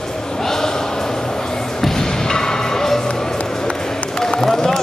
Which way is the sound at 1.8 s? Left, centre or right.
Centre.